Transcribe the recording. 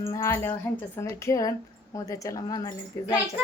आल्यावर ह्यांच्या संग खेळन. उद्याच्याला म्हणाले ते जायचं.